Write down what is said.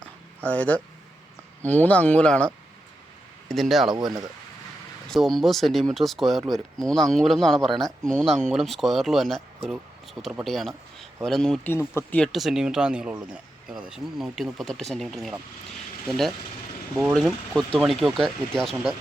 അതായത് 3 അങ്കുലാണ് ഇതിന്റെ അളവ് വരുന്നത്. ഇത് 9 സെൻറ്റിമീറ്റർ സ്ക്വയറിൽ വരും. 3 അങ്കുലം എന്നാണ് പറയണത്. 3 അങ്കുലം സ്ക്വയറിൽ തന്നെ ഒരു സൂത്രപ്പട്ടികയാണ്. അതുപോലെ 138 സെൻറ്റിമീറ്ററാണ് നീളമുള്ളൂ ഇതിന്. ഏകദേശം 138 സെൻറ്റിമീറ്റർ നീളം. ഇതിന്റെ ബോർഡിനും കൊത്തുപണിക്കുമൊക്കെ വ്യത്യാസമുണ്ട്.